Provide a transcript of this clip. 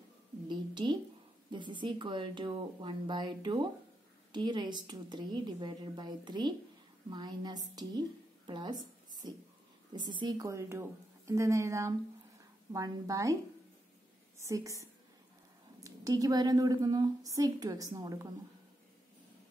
Dt. This is equal to 1 by 2 t raise to 3 divided by 3 minus t plus c. This is equal to എന്തെന്ന് എഴുതാം? 1 by 6. Tick പകരം എന്ത് കൊടുക്കുന്നു? Sec 2x എന്ന് കൊടുക്കുന്നു.